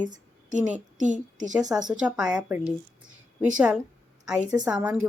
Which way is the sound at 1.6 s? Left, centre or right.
Centre.